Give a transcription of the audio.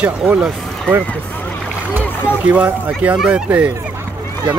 Olas fuertes. Aquí anda este.